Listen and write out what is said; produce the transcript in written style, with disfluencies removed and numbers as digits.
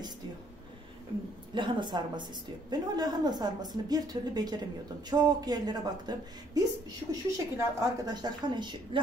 İstiyor. Lahana sarması istiyor. Ben o lahana sarmasını bir türlü beceremiyordum. Çok yerlere baktım. Biz şu şekilde arkadaşlar, hani şu